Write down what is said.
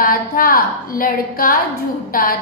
था, लड़का झूठा।